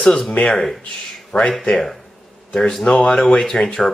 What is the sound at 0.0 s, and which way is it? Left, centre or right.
Speech, centre.